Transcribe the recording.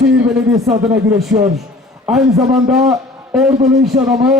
Belediyesi adına güreşiyor. Aynı zamanda Ordulu iş adamı.